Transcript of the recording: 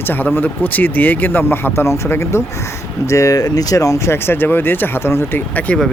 হাতার মধ্যে কুচি দিয়ে কিন্তু আমরা হাতার অংশটা কিন্তু যে নিচের অংশ এক সাইড যেভাবে দিয়েছে, হাতার অংশ ঠিক একইভাবে।